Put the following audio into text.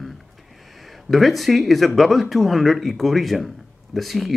The Red Sea is a Global 200 ecoregion. The sea